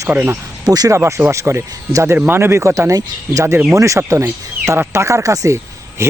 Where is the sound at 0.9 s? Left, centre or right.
Right.